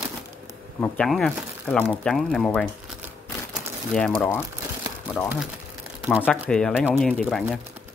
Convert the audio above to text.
Màu trắng ha, cái lòng màu trắng này màu vàng và màu đỏ, màu đỏ ha. Màu sắc thì lấy ngẫu nhiên anh chị các bạn nha.